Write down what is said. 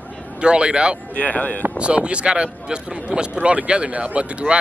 They're all laid out. Yeah, hell yeah. So we just gotta just pretty much put it all together now. But the garage.